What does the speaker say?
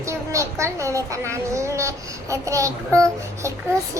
Tube Mekol ne'e de'it nani ne'e, rekrutasi.